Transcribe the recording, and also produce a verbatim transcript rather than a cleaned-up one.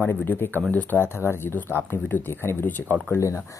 हमारे वीडियो पे कमेंट दोस्तों आया था, अगर जी दोस्तों आपने वीडियो देखा नहीं, वीडियो चेकआउट कर लेना।